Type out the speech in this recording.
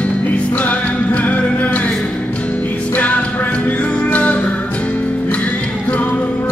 He's flying high tonight. He's got a brand new lover. Here you come.